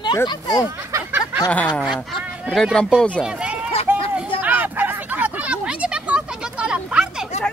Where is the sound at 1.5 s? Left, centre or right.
Centre.